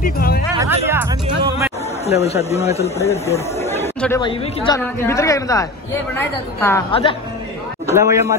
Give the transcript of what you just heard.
ले भाई शादी में चल पड़े करते हैं। छोटे भाई भी कि जान भीतर क्या करना है? ये बनाए जा तू। हाँ आजा। ले भाई हमारे।